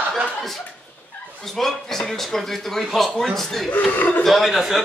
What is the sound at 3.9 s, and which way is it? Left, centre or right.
Speech, left.